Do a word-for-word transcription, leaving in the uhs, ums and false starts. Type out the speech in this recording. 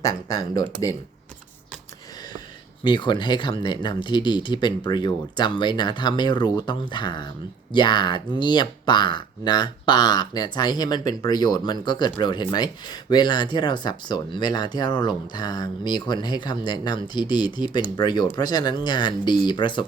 ต่างๆ โดดเด่น มีคนให้คำแนะนำที่ดีที่เป็นประโยชน์จำไว้นะ ถ้าไม่รู้ต้องถาม อย่าเงียบปากนะ ปากเนี่ยใช้ให้มันเป็นประโยชน์มันก็เกิดประโยชน์เห็นไหม เวลาที่เราสับสน เวลาที่เราหลงทาง มีคนให้คำแนะนำที่ดีที่เป็นประโยชน์ เพราะฉะนั้นงานดีประสบ